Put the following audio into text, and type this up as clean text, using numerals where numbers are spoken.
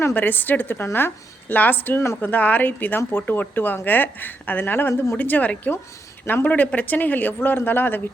நம்ம ரெஸ்ட் எடுத்துட்டோம்னா லாஸ்ட்டில் நமக்கு வந்து RIP தான் போட்டு ஒட்டுவாங்க. அதனால் வந்து முடிஞ்ச வரைக்கும் நம்மளுடைய பிரச்சனைகள் எவ்வளோ இருந்தாலும் அதை.